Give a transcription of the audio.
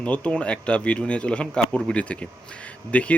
নতুন একটা ভিডিও নিয়ে চলে আসলাম কাপড় বিডি থেকে। দেখিয়ে।